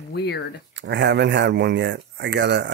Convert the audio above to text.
Weird. I haven't had one yet. I gotta.